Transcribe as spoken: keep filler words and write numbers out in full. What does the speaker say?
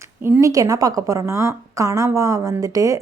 இன்றைக்கி என்ன பார்க்க போகிறோன்னா, கனவா வந்துட்டு.